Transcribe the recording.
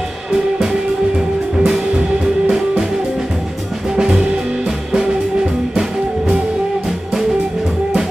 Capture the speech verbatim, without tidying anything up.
(no speech)